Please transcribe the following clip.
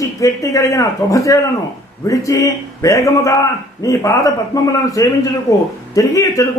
కీర్తి కలిగిన శుభశీలను విడిచి వేగముగా నీ పాద పద్మములను సేవించుటకు తిరిగి.